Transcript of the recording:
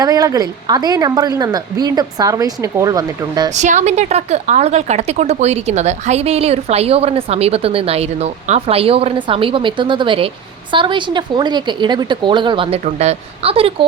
ഇടവേളകളിൽ അതേ നമ്പറിൽ നിന്ന് വീണ്ടും സർവേഷിന് കോൾ വന്നിട്ടുണ്ട്. ശ്യാമിന്റെ ട്രക്ക് ആളുകൾ കടത്തിക്കൊണ്ടു പോയിരിക്കുന്നത് ഹൈവേയിലെ ഒരു ഫ്ലൈ ഓവറിന് സമീപത്ത് നിന്നായിരുന്നു. ആ ഫ്ലൈ ഓവറിന് സമീപം എത്തുന്നതുവരെ സർവേഷിന്റെ ഫോണിലേക്ക് ഇടവിട്ട് കോളുകൾ വന്നിട്ടുണ്ട്. അതൊരു